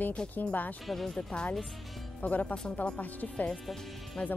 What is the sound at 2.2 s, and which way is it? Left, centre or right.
Speech, left.